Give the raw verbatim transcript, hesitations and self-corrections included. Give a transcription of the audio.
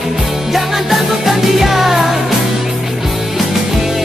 Jangan takutkan dia.